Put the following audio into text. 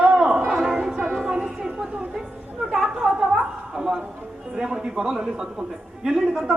అలా అని చదువు మానేసి చెడిపోతూ ఉంటే నువ్వు డాక్టర్ అవుతావా? అమ్మా, రేపటికి గొడవలన్నీ సర్దుకుంటాయి. ఎల్లుండికంతా.